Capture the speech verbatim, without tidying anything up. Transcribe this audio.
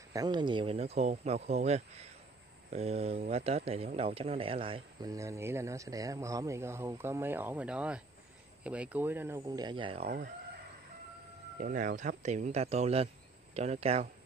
Nắng nó nhiều thì nó khô, mau khô ha. Ừ, qua Tết này thì bắt đầu chắc nó đẻ lại, mình nghĩ là nó sẽ đẻ. Mà hổm thì có, có mấy ổ ngoài đó, cái bể cuối đó nó cũng đẻ vài ổ rồi. Chỗ nào thấp thì chúng ta tô lên cho nó cao.